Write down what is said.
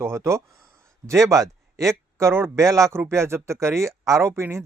હતો, જે બાદ 1 કરોડ 2 લાખ રૂપિયા જપ્ત કરી આરોપીની.